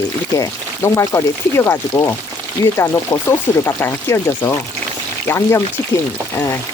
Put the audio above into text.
이렇게 녹말가루에 튀겨가지고 위에다 놓고 소스를 갖다가 끼얹어서 양념치킨.